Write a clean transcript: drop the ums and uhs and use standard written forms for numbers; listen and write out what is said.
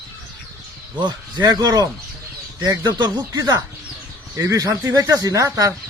ও যে গরম, তে একদম তোর হুক্কি দা এবি শান্তি পাইতাছি না তার।